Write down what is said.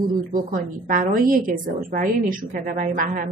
ورود بکنید برای یک ازدواج، برای نشون کردن، برای محرم.